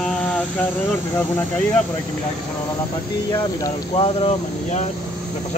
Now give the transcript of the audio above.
Alrededor tiene alguna caída, pero hay que mirar que se dobla la patilla, mirar el cuadro, manillar, repasar.